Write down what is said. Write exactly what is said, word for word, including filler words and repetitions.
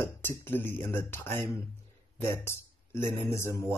Particularly in the time that Leninism was.